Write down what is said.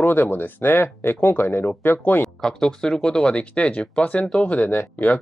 ろでもですね、今回ね、600コイン獲得することができて、10%オフでね、予約